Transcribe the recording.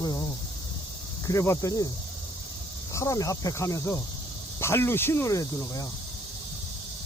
거예요. 그래 봤더니 사람이 앞에 가면서 발로 신호를 해주는 거야.